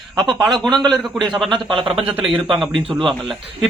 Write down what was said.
அப்ப பல குணங்கள் இருக்கக்கூடிய சபர்நாத் பல பிரபஞ்சத்துல இருப்பாங்க அப்படின்னு சொல்லுவாங்கல்ல.